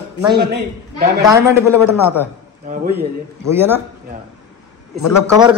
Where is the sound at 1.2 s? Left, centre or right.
Centre.